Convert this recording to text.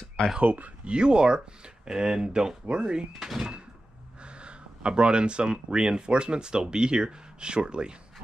I hope you are, and don't worry, I brought in some reinforcements. They'll be here shortly.